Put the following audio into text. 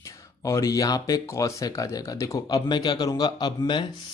और यहाँ पे कॉसेक आ जाएगा। देखो अब मैं क्या करूंगा, अब मैं